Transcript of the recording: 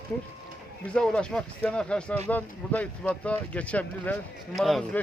Bize ulaşmak isteyen arkadaşlardan burada irtibata geçebilirler. Numaramız Evet.